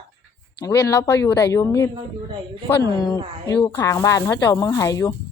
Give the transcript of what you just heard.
เว้นเราพออยู่ได้อยู่มี เราอยู่ได้อยู่ได้ คนอยู่ข้างบ้านเขาเจ้าเมืองไห้อยู่